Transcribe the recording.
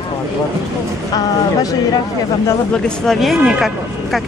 А ваша иерархия вам дала благословение, как